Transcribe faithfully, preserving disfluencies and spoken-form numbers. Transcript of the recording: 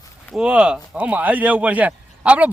ઓ હવે મારે જ રહેવું પડશે. આપણે.